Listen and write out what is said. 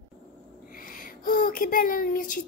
Oh, che bella la mia città!